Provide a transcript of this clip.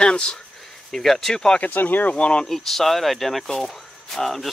You've got two pockets in here, one on each side, identical, just